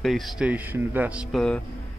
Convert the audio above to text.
Space Station Vespa.